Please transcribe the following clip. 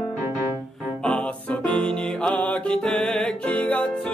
遊びに飽きて気がつ